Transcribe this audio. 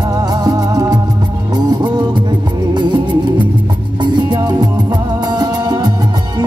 हो गई फिर क्या हुआ।